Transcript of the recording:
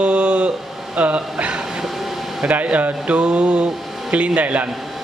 To clean the alarm.